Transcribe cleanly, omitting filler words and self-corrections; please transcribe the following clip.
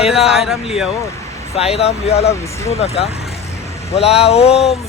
साईराम लिहा हो. साईराम लिहायला विसरू नका. बोला ओम.